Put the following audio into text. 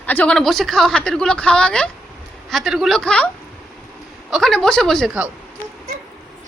আচ্ছা, ওখানে বসে খাও, হাতেরগুলো খাও আগে, হাতেরগুলো খাও, ওখানে বসে বসে খাও।